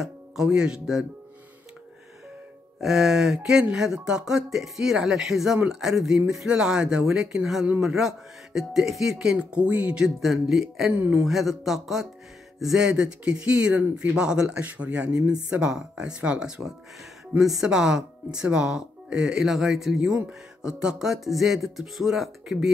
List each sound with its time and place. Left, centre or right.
0.0 s speech: centre
2.8 s music: centre
3.7 s speech: centre
10.0 s music: centre
10.9 s speech: right
11.2 s music: centre
12.5 s speech: centre
20.2 s music: centre